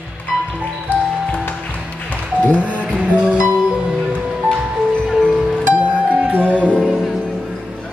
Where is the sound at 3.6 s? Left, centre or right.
Centre.